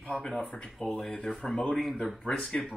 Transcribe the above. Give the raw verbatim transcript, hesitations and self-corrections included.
Popping up for Chipotle. They're promoting their brisket.